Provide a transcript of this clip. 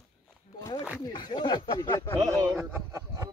Well, how can you tell if you hit the water?